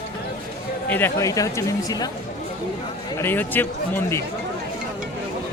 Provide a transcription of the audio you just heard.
এই দেখো, এইটা হচ্ছে ভীমশিলা আর এই হচ্ছে মন্দির।